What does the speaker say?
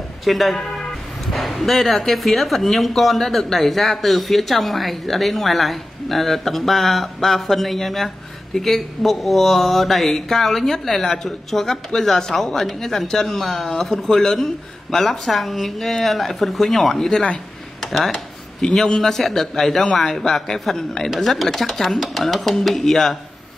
Trên đây. Đây là cái phía phần nhông con đã được đẩy ra từ phía trong này ra đến ngoài này là tầm 3 phân anh em nhé. Thì cái bộ đẩy cao lớn nhất này là cho gắp cái giờ 6 và những cái dàn chân mà phân khối lớn mà lắp sang những cái lại phân khối nhỏ như thế này. Đấy, thì nhông nó sẽ được đẩy ra ngoài và cái phần này nó rất là chắc chắn và nó không bị.